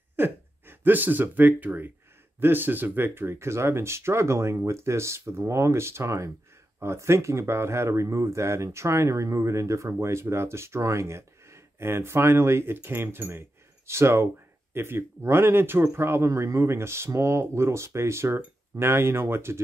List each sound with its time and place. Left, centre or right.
0.1 s speech: right